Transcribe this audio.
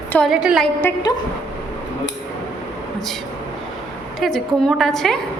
টয়লেটের লাইটটা একটু আচ্ছা, ঠিক আছে, কোমোট আছে।